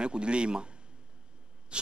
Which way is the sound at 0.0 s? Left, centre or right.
Right.